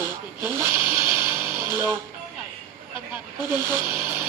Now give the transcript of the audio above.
Việc hiến đất lô. Thành phần của dân số.